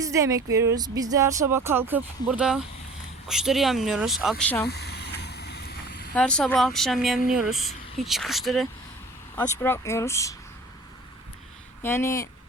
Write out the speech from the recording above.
Biz de emek veriyoruz. Biz de her sabah kalkıp burada kuşları yemliyoruz akşam. Her sabah akşam yemliyoruz. Hiç kuşları aç bırakmıyoruz. Yani.